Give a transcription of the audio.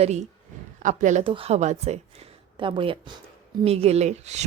तरी आपल्याला तो हवाच आहे. त्यामुळे मी गेले.